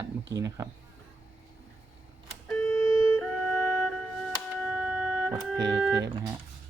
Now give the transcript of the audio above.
เมื่อกี้นะครับ กด play เทปนะฮะ